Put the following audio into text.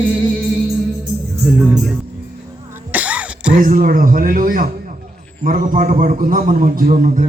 Hallelujah. Praise the Lord. Hallelujah. మరొక పాట పాడుకుందాం. మన మధ్యలో ఉన్న.